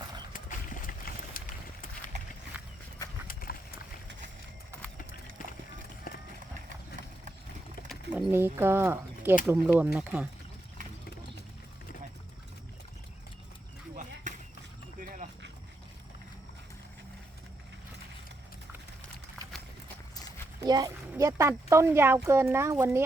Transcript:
วันนี้ก็เก็บรวมๆนะคะ อย่าตัดต้นยาวเกินนะ วันนี้